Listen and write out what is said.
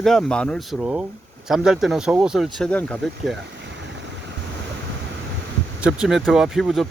최대한 많을수록 잠잘 때는 속옷을 최대한 가볍게, 접지 매트와 피부.